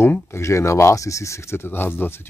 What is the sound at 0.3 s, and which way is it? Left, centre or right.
Speech, left.